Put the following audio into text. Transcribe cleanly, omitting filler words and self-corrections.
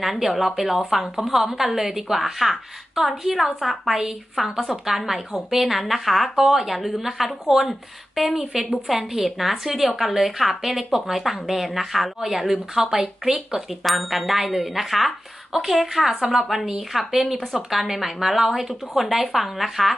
นั้นเดี๋ยวเราไปรอฟังพร้อม ๆ กันเลยดีกว่าค่ะ ก่อนที่เราจะไปฟังประสบการณ์ใหม่ของเป้นั้นนะคะ ก็อย่าลืมนะคะทุกคนเป้มี Facebook Fanpage นะ ชื่อเดียวกันเลยค่ะ เป้เล็กปกน้อยต่างแดนนะคะก็อย่าลืมเข้าไปคลิกกดติดตามกันได้เลยนะคะ โอเคค่ะสำหรับวันนี้ค่ะ เป้มีประสบการณ์ใหม่ๆ มาเล่าให้ทุกๆ คนได้ฟังนะคะ